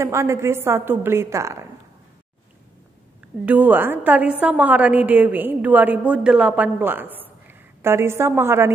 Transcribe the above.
SMA Negeri 1 Blitar. 2. Tarisa Maharani Dewi 2018. Tarisa Maharani